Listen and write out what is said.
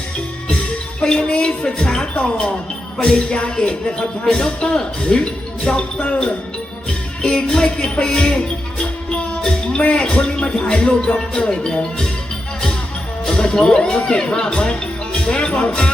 ปีนี้ศึกษาต่อปริญญาเอกนะครับท่าน เป็นด็อกเตอร์ ด็อกเตอร์ อีกไม่กี่ปี แม่คนนี้มาถ่ายรูปด็อกเตอร์อีกแล้ว มันก็ชอบมันก็เก็บภาพไว้ แม่บอก